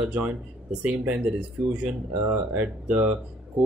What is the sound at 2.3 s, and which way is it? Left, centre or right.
Speech, right.